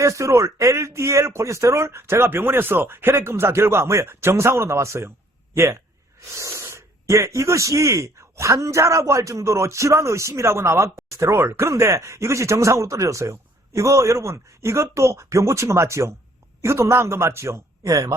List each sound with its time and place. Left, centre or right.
0.0 s speech: right